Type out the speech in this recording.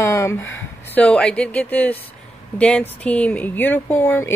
So I did get this dance team uniform.